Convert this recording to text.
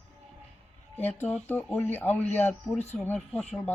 এত এত অলি আউলিয়ার পরিশ্রমের ফসল।